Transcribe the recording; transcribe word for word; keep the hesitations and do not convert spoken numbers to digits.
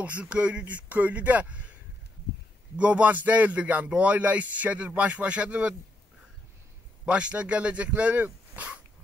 Yoksul köylü, köylü de yobaz değildir yani, doğayla iç içedir, baş başadır ve başına gelecekleri.